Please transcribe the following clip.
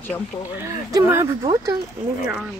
Jump over. Happy birthday. Move your arm.